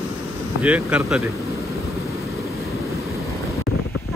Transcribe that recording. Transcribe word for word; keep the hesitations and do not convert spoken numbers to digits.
जे करतात ते.